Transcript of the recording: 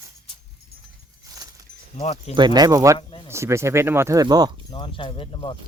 มอดกิน เป็นได้บ่บอส สิไปใช้เพชรน้ำมอเทิดบ่ นอนใช้เวทน้ำบอด